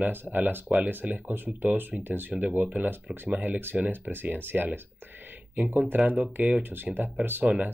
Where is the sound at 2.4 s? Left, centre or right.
Right.